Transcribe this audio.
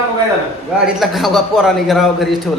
काय झालं? गाडीतला कावा पोराने घराव घरीच ठेवला.